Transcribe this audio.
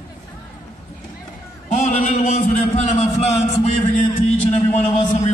All the little ones with their Panama flags waving it to each and every one of us when we